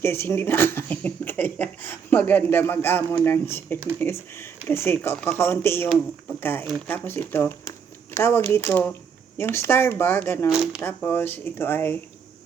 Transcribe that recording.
Guys, hindi nakain. Kaya maganda mag-amo ng Chinese. Kasi kakaunti yung pagkain. Tapos ito, tawag dito, yung star ba, ganon. Tapos ito ay